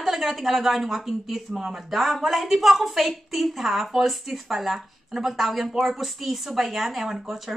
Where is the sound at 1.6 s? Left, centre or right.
Centre.